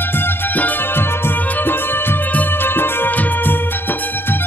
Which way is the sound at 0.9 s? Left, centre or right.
Left.